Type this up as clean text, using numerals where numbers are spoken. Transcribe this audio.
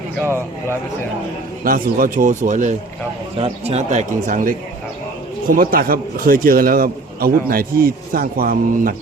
ก็100% ล่าสุดก็โชว์สวยเลย ครับผม ชนะแตกกิ่งซางเล็ก ครับ คมปตักครับเคยเจอกันแล้วครับอาวุธไหนที่สร้างความหนัก